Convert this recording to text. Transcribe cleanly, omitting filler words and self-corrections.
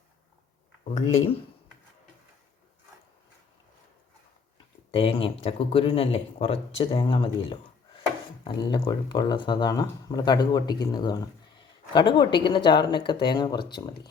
ഉള്ളിയും തേങ്ങയും. ചക്കക്കുരുവിനല്ലേ കുറച്ച് തേങ്ങ മതിയല്ലോ. നല്ല കൊഴുപ്പുള്ള സാധനമാണ്. നമ്മൾ കടുക് പൊട്ടിക്കുന്നതുമാണ്. കടുക് പൊട്ടിക്കുന്ന ചാറിനൊക്കെ തേങ്ങ കുറച്ച് മതി.